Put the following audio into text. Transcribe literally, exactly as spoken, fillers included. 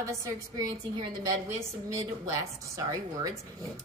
Of us are experiencing here in the Midwest, Midwest, sorry, words.